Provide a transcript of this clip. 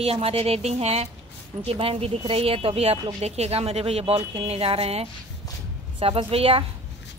ये हमारे रेडी हैं, उनकी बहन भी दिख रही है। तो अभी आप लोग देखिएगा मेरे भैया बॉल खेलने जा रहे हैं। शाबाश भैया।